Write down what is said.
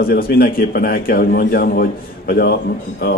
Azért azt mindenképpen el kell, hogy mondjam, hogy a